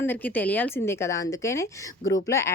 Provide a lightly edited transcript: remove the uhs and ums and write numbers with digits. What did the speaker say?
అందరికీ తెలియాల్సిందే కదా, అందుకనే గ్రూప్లో.